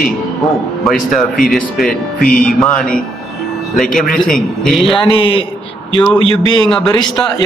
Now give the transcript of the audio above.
Oh, barista في respect, في money, like everything. يعني you being a barista.